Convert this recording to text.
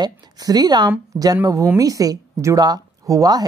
श्री राम जन्मभूमि से जुड़ा हुआ है।